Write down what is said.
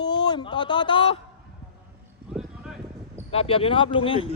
ยต่อต่อต่อ ได้เปรียบอยู่นะครับลูกนี้